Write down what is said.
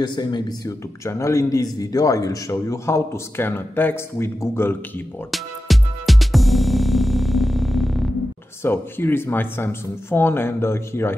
GSMABC YouTube channel. In this video I will show you how to scan a text with Google Keyboard. So here is my Samsung phone, and here I